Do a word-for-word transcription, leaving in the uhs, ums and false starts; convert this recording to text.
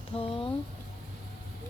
Thong.